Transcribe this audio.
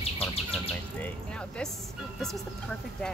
100% nice day. You know, this was the perfect day.